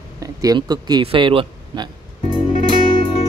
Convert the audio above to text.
Đấy, tiếng cực kỳ phê luôn. Đấy.